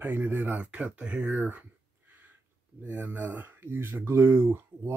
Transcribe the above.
painted it. I've cut the hair and used a glue.